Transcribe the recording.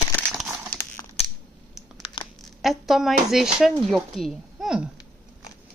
Atomization Yoki.